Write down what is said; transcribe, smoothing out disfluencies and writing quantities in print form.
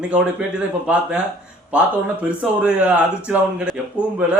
இன்னைக்கு அவருடைய பேட்டி தான் இப்போ பார்த்தேன். பார்த்த உடனே பெருசாக ஒரு அதிர்ச்சிலாம் ஒன்றும் கிடையாது. எப்பவும் போல.